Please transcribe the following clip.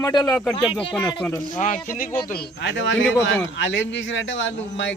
అంటే అక్కడికి వెళ్ళి దొక్కుని వస్తున్నారు. కిందికి పోతున్నారు. అయితే వాళ్ళు ఏం చేసారంటే వాళ్ళు మా.